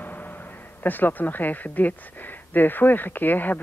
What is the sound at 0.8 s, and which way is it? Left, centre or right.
Speech, left.